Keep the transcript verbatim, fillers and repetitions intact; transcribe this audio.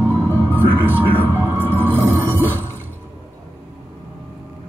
Finish him!